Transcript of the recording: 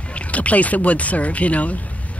A place that would serve, you know.